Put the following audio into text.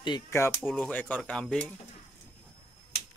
30 ekor kambing.